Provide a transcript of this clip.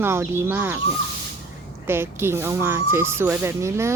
เงาดีมากเนี่ย แต่กิ่งออกมาสวยๆแบบนี้เล